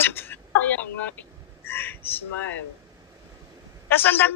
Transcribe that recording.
Kaya nga. Smile. Tapos ang dami.